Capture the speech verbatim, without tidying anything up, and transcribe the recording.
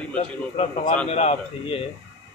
मशीनों को सवाल मेरा आपसे ये है।